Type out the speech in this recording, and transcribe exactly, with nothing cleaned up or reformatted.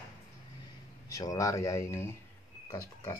Solar ya, ini bekas-bekas.